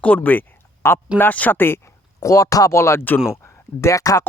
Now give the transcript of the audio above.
করবে আপনার সাথে কথা বলার জন্য, দেখা।